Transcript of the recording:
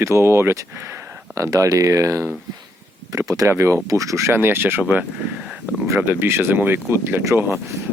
Світло ловлять. А далі при потребі опущу ще нижче, щоб вже буде більше зимовий кут. Для чого?